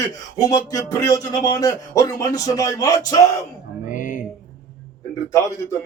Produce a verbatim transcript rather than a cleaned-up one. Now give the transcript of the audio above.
உமக்கு பிரயோஜனமான ஒரு மனுஷனாய் மாற்றம் ஆமென். என்று தாவீது தன்.